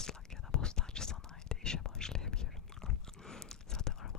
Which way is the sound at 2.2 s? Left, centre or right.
Left.